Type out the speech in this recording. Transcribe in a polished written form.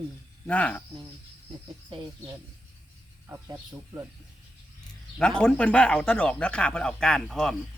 น่า แม่น ใส่เลย เอาแบบสุกเลย ลางคนเพิ่นบ่เอาแตะดอกเด้อค่ะเพิ่นเอาก้านพร้อม